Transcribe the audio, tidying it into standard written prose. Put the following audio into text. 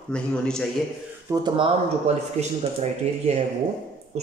नहीं होनी चाहिए। तो तमाम जो क्वालिफ़िकेशन का क्राइटेरिया है वो।